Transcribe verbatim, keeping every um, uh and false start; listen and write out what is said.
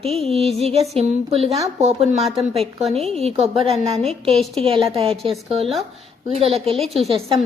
ఈజీగా సింపుల్గా పోపును మాత్రం పెట్టుకొని ఈ కొబ్బరి అన్నాన్ని టేస్టీగా ఎలా తయారు చేసుకోవాలో వీడియోలోకి వెళ్ళి చూసేస్తాం.